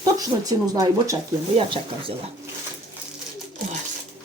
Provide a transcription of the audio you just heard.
Точно ціну знаю, бо чек є, бо я чека взяла. Ось.